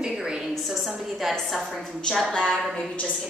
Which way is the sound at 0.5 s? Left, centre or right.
Centre.